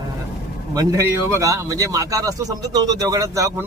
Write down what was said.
मंडळी, हो बघा, म्हणजे माका रस्तो समजत नव्हतो देवगडात जाऊ म्हणून.